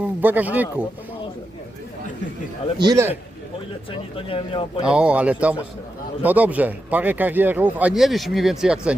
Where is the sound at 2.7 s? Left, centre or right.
Centre.